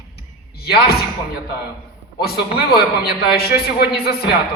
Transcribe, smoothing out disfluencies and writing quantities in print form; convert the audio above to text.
Я всіх пам'ятаю. Особливо я пам'ятаю, що сьогодні за свято.